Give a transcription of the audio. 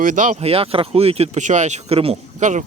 Розповідав, як рахують відпочиваючи в Криму. Каже, в